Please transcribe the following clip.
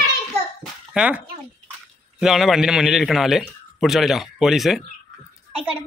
ഇതാണ് വണ്ടിന് മുന്നിലിരിക്കണ ആള്. പിടിച്ചോളിട്ടോ പോലീസ്.